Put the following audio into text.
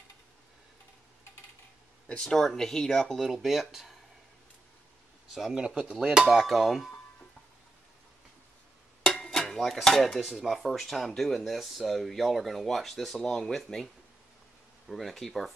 It's starting to heat up a little bit, so I'm going to put the lid back on. And like I said, this is my first time doing this, so y'all are going to watch this along with me. We're going to keep our